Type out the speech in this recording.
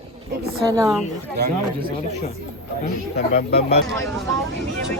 Selam. Ne yapacağız abi şu an? Ben.